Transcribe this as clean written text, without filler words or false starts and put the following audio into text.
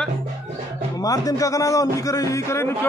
मारतीन का कना ई करे, ई करे।